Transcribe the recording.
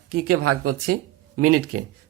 কি কে ভাগ করছি? মিনিটকে।